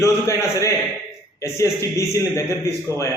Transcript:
రోజుకైనా సరే SC ST బీసీలని దగ్గర తీసుకోవా.